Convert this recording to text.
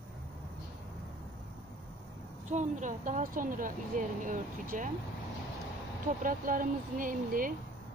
Daha sonra üzerini örteceğim. Topraklarımız nemli.